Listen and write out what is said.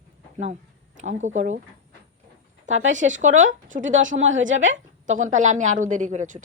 নাও অঙ্ক করো, তাড়াতাড়ি শেষ করো, ছুটি দেওয়ার সময় হয়ে যাবে তখন, তাহলে আমি আরও দেরি করে ছুটি।